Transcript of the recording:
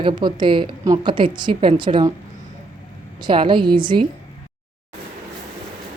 లేకపోతే మొక్క తెచ్చి పెంచడం చాలా ఈజీ.